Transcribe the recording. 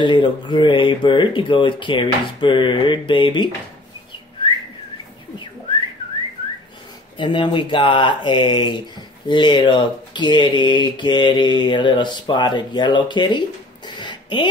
A little gray bird to go with Carrie's bird, baby. And then we got a little kitty, a little spotted yellow kitty.